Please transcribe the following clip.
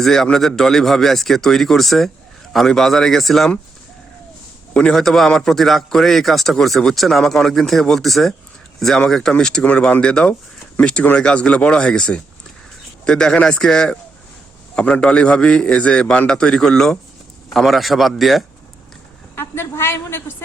যে আপনাদের ডলি ভাবে আজকে তৈরি করছে। আমি বাজারে গেছিলাম, উনি হয়তোবা আমার প্রতি রাগ করে এই কাজটা করছে, বুঝছেন। আমাকে অনেকদিন থেকে বলতেছে যে আমাকে একটা মিষ্টি কুমড়োর বান দিয়ে দাও, মিষ্টি কুমড়োর গাছগুলো বড় হয়ে গেছে। তো দেখেন আজকে আপনার ডলি ভাবি এই যে বানটা তৈরি করলো আমার আশা বাদ দিয়ে। আপনার ভাই মনে করছে।